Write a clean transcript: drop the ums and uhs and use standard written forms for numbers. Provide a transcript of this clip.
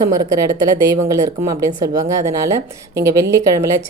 இருக்கிற இடத்துல தெய்வங்கள் இருக்கும் அப்படின்னு சொல்லுவாங்க. அதனால் நீங்கள் வெள்ளிக்கிழமையில